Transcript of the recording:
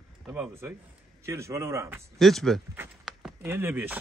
Nima bo'lsa kelishib olaveramiz. Nechi pul? 55.